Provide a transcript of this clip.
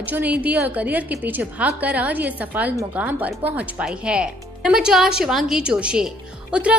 नहीं दी और करियर के पीछे भागकर आज ये सफल मुकाम पर पहुंच पाई है। नंबर 4, शिवांगी जोशी।